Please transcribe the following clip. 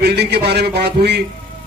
Building के बारे में बात हुई।